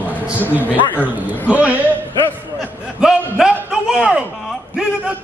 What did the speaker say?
We read earlier. Go ahead. That's right. Love not the world, neither the